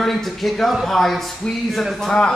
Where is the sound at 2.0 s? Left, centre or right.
Centre.